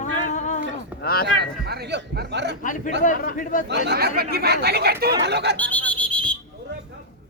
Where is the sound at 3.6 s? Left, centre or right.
Right.